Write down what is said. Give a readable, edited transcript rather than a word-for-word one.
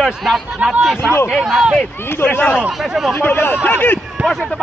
Not cheap, okay? Not hit. Pressure mo, pressure mo. Force him to pass it. Force him to.